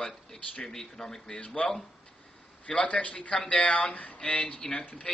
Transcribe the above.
It extremely economically as well. If you'd like to actually come down and, you know, compare